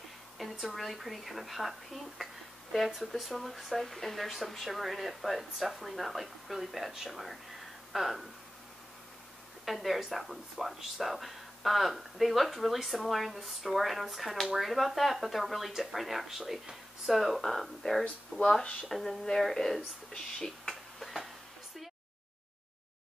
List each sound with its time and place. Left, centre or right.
0.4 s a sound: centre
0.7 s speech: centre
9.7 s speech: centre
18.6 s speech: left
18.9 s speech: centre
20.1 s a sound: centre